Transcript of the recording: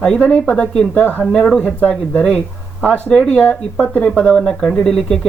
ಐದನೇ ಪದಕ್ಕಿಂತ 12 ಹೆಚ್ಚಾಗಿದ್ದರೆ ಆ ಶ್ರೇಣಿಯ 20ನೇ ಪದವನ್ನು ಕಂಡುಹಿಡಿಯಲಿಕ್ಕೆ.